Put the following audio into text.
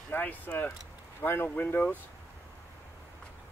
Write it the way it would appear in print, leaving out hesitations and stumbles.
Nice vinyl windows.